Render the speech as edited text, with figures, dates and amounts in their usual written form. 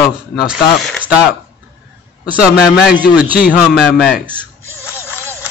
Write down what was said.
Now stop, stop. What's up, Mad Max? You a G, huh, Mad Max?